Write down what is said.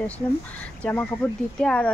আসলাম জামা কাপড় দিতে। আর।